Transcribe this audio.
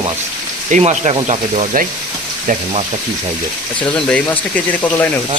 মাছ, এই মাছটা এখন চাপে দেওয়া যায়। দেখেন মাছটা কি সাইজের। আচ্ছা রাজন ভাই, এই মাছটা কেজিতে কত লাইনে হচ্ছে?